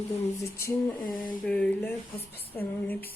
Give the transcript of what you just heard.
Olduğumuz için böyle paspaslarımın hepsi.